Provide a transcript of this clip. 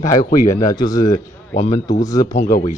牌会员呢，就是我们独资碰个尾。